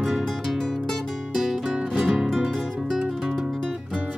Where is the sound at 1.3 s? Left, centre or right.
Centre.